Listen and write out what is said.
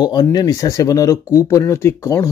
ଓ ଅନ୍ୟ ନିଶା ସେବନର କୁପରିଣତି କ'ଣ?